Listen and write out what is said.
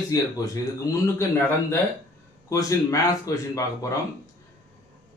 Year question, இதுக்கு முன்னுக்கு நடந்த question, maths question பார்க்க போகிறோம்.